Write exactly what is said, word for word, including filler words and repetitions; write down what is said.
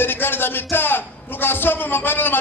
Serikali za mitaa tukasoma mapambano.